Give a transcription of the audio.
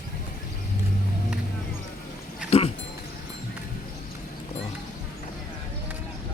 Oh.